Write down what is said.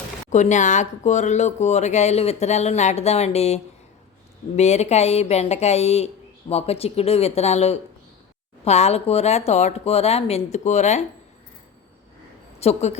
కొన్ని ఆకుకూరలు, కూరగాయలు విత్తనాలు నాటుదామండి. బీరకాయ, బెండకాయ, మొక్క చిక్కుడు విత్తనాలు, పాలకూర, తోటకూర, మెంతికూర, చుక్క.